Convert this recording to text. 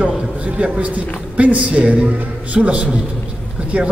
E così via, questi pensieri sulla solitudine, perché